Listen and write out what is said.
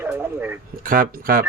ครับ ครับ